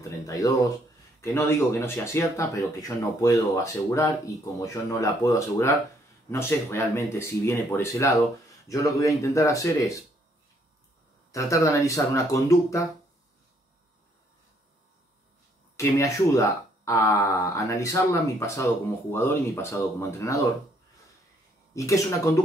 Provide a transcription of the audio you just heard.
32, que no digo que no sea cierta, pero que yo no puedo asegurar, y como yo no la puedo asegurar, no sé realmente si viene por ese lado. Yo lo que voy a intentar hacer es tratar de analizar una conducta que me ayuda a analizarla, mi pasado como jugador y mi pasado como entrenador, y que es una conducta.